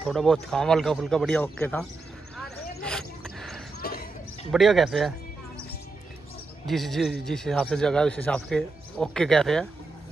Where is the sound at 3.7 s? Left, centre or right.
Left.